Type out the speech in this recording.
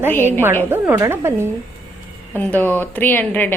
ಹೇಗೆ ಮಾಡೋದು ನೋಡೋಣ ಬನ್ನಿ. ಒಂದು 300.